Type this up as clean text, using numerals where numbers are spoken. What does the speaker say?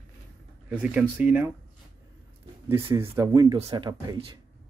As you can see now, this is the Windows setup page.